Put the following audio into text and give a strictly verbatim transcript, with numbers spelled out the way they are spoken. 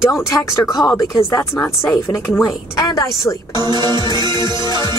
Don't text or call because that's not safe and it can wait. And I sleep.